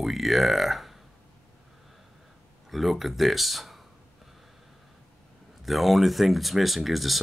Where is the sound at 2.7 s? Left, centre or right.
Centre.